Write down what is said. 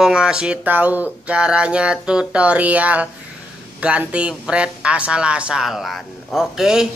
Ngasih tahu caranya tutorial ganti fret asal-asalan. Oke.